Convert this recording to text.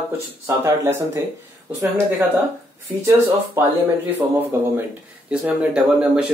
कुछ 7-8 लेसन थे, उसमें हमने देखा था features of parliamentary form of government, जिसमें हमने डबल मेंबरशिप।